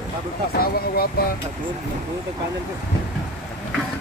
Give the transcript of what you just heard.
Asawa nga gwapa. Magtuod panel ko.